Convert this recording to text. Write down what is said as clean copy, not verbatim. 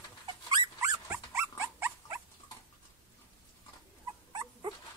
(no speech)